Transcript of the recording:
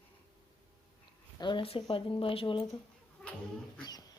ওর আজকে কদিন বয়স বলো তো?